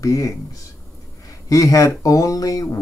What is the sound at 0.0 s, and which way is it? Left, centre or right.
Speech, left.